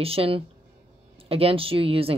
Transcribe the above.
Against you using